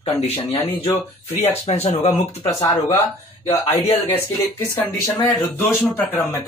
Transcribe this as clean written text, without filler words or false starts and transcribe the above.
Condition, यानी जो free expansion होगा, मुक्त प्रसार होगा आइडियल गैस के लिए किस कंडीशन में, रुद्धोष्म प्रक्रम में।